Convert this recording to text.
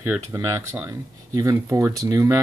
Here to the Maxline. Even Ford's new